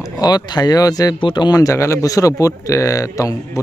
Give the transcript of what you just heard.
O thaio je vote wngmani jaga le bwswk rok vote tong?